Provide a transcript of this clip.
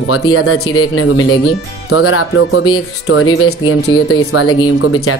बहुत ही ज़्यादा अच्छी देखने को मिलेगी। तो अगर आप लोगों को भी एक story based game चाहिए तो इस वाले गेम को भी चेक।